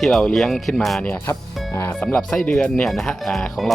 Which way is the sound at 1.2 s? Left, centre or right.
Left.